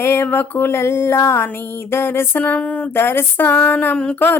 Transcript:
సేవకులెల్లా నీ దర్శనం.